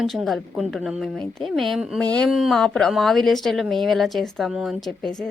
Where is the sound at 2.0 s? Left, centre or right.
Left.